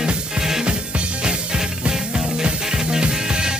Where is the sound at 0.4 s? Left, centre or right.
Centre.